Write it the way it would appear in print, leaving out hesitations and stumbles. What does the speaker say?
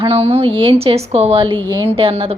ఏం చేసుకోవాలి ఏంటి అన్నది.